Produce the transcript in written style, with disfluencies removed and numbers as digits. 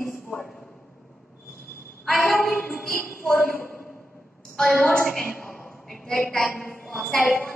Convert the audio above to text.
This world. I have been looking for you almost an hour. At that time, the cell phone.